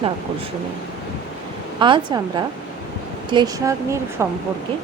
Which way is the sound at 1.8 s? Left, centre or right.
Centre.